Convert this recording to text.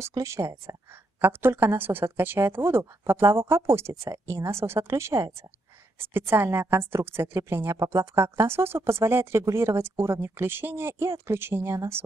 Включается. Как только насос откачает воду, поплавок опустится, и насос отключается. Специальная конструкция крепления поплавка к насосу позволяет регулировать уровни включения и отключения насоса.